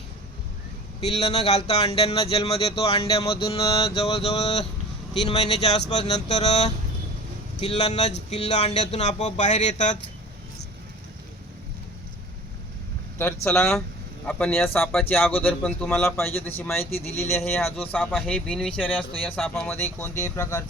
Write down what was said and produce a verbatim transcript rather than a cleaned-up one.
पिल्ल न घालता अंड्यांना जन्म देतो. अंड्यामधून अ, जवळजवळ तीन महिन्याच्या आसपास नंतर अ, पिल्लांना पिल्ल अंड्यातून आपोआप बाहेर येतात. तर चला, आपण या सापाची अगोदर पण तुम्हाला पाहिजे तशी माहिती दिलेली आहे. हा जो साप आहे बिनविषारी असतो. या सापामध्ये कोणत्याही प्रकारचे